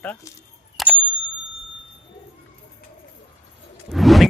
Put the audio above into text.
অনেক।